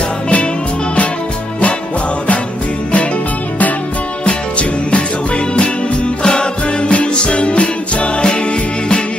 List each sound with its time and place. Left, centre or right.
4.3 s music: left
6.2 s music: left